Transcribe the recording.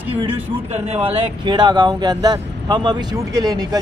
की video shoot करने वाले हैं खेड़ा गांव के अंदर। हम अभी शूट के लिए निकल।